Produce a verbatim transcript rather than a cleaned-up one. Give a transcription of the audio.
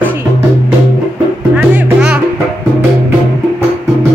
আরে বাহ।